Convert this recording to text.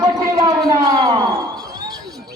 పోటీలో ఉన్నా.